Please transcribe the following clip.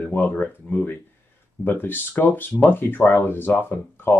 Well-directed movie. But the Scopes monkey trial, as is often called.